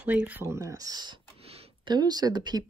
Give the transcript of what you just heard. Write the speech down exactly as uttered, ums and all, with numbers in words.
Playfulness. Those are the people.